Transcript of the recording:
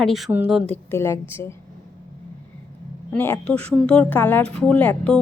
ভারী সুন্দর দেখতে লাগছে, মানে এত সুন্দর কালারফুল, এত।